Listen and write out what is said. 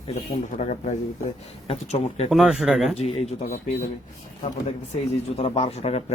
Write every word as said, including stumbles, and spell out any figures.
এটা পনেরোশো টাকা প্রাইসের ভিতরে এত চমৎকার। পনেরোশো টাকা। জি, এই জুতাটা পেয়ে যাবে। তারপর দেখতেছি এই যে জুতাটা বারোশো টাকা।